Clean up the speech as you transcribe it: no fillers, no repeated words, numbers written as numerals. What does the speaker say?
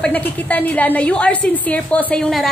Pag nakikita nila na you are sincere po sa iyong.